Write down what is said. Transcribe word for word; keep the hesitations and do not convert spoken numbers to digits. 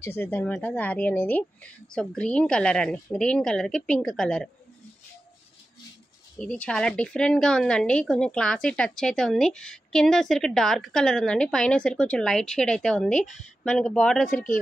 వచ్చేసింది అనమాట శారీ అనేది. So green colour అండి, గ్రీన్ కలర్కి పింక్ కలర్. ఇది చాలా డిఫరెంట్గా ఉందండి, కొంచెం క్లాసీ టచ్ అయితే ఉంది. కింద వచ్చరికి డార్క్ కలర్ ఉందండి, పైన వచ్చరికి కొంచెం లైట్ షేడ్ అయితే ఉంది. మనకి బార్డర్ వచ్చరికి.